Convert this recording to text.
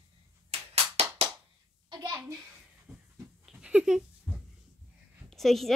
Again. So he's